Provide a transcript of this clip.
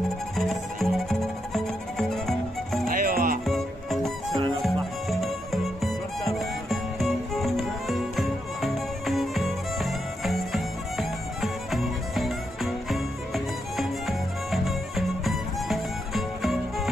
أيوه.